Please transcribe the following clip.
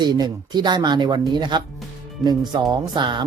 4 1 ที่ได้มาในวันนี้นะครับ 1 2 3